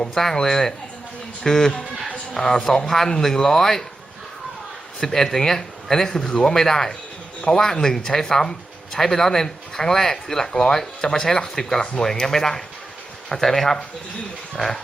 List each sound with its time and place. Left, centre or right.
0.1 s a man's voice: centre
4.9 s speech: centre